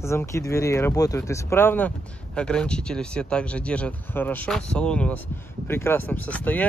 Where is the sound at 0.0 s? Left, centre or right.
Centre.